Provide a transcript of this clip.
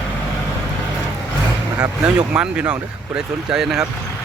นะครับแนวยกมันพี่น้องเด้อผู้ใดสนใจนะครับ